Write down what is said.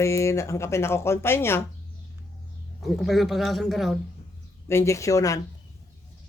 Ang kapay nako-confine niya. Ang kapay nga padasan ka raw. Na-injeksyonan.